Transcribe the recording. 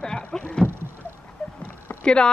Crap. Get on.